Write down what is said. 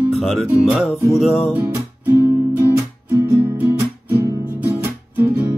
Qaritma Xudo.